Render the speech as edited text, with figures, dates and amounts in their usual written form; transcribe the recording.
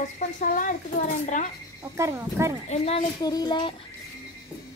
சஸ்பென்ஸெல்லாம் எடுத்துகிட்டு வரேன்றான். உட்காருங்க உட்காருங்க. என்னன்னு தெரியல.